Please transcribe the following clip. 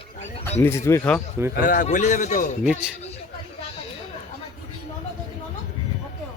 নিচে তুমি খাও, তুমি খাও। গলে যাবে তো। নিচ্ছি।